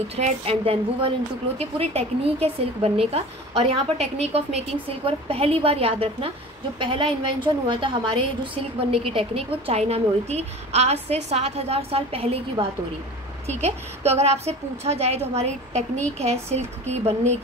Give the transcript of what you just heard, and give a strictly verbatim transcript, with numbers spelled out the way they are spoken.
Thread and then woven into cloth. ये पूरी technique है सिल्क बनने का। और यहाँ पर technique of making silk work पहली बार याद रखना, जो पहला इन्वेंशन हुआ था हमारे जो सिल्क बनने की टेक्निक वो चाइना में हुई थी, आज से सात हज़ार साल पहले की बात हो रही है, ठीक है। तो अगर आपसे पूछा जाए जो हमारी टेक्निक है सिल्क की बनने की।